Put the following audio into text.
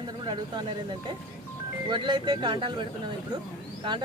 అందరూ కూడా అడుగుతున్నారు ఏంటంటే, వడ్లైతే కాంటాలు పెడుతున్నాం ఇప్పుడు. కాంటాలు.